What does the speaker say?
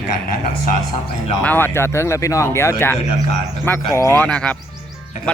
กันนะรักษาทรัพย์ให้เรา มาหอดจอดถึงแล้วพี่น้องเดี๋ยวจะ เดินอากาศ มาขอนะครับ